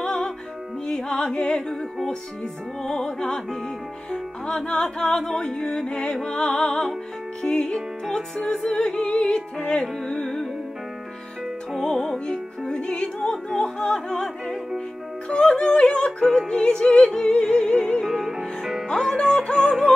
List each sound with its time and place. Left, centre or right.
0.0 s music: centre
2.8 s music: centre
5.0 s music: centre
10.2 s music: centre
11.7 s music: centre
15.2 s music: left
18.0 s music: centre
18.9 s music: centre